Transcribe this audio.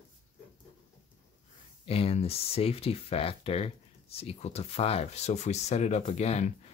And the safety factor is equal to 5. So if we set it up again,